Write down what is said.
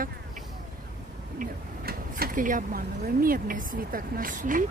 Все-таки я обманываю. Медный слиток нашли.